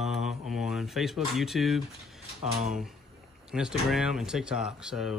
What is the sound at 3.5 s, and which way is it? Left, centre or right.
Speech, centre.